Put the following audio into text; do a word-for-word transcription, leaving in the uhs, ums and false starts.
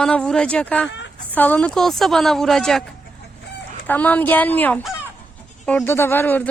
Bana vuracak ha. Salınık olsa bana vuracak. Tamam, gelmiyorum. Orada da var, orada.